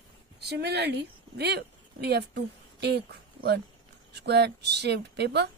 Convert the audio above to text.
Similarly, we have to take one square shaped paper.